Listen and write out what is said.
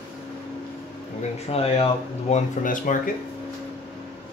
We're going to try out the one from S Market.